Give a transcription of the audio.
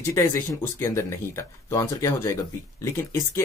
Digitisation उसके अंदर नहीं था। तो आंसर क्या हो जाएगा? बी। लेकिन इसके